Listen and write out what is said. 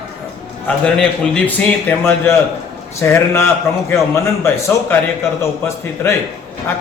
આદરણીય કુલદીપસિંહ તેમજ શહેરના પ્રમુખ એવા મનનભાઈ, સૌ કાર્યકર્તાઓ ઉપસ્થિત રહી આ.